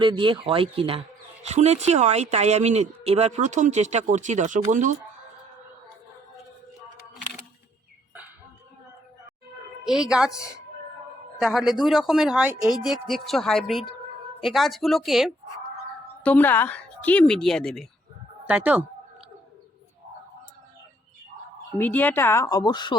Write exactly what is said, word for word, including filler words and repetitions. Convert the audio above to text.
দিয়ে হয় কি না। শুনেছি হয়, তাই আমি এবার প্রথম চেষ্টা করছি দর্শক বন্ধু। এই গাছ তাহলে দুই রকমের হয়। এই যে দেখছো হাইব্রিড, এই গাছগুলোকে তোমরা কি মিডিয়া দেবে, তাই তো? মিডিয়াটা অবশ্য।